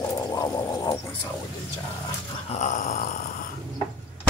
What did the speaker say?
Wow, wow, wow, wow, wow, cum se aude aici.